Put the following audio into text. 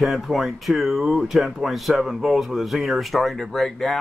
10.2, 10.7 volts with a Zener starting to break down.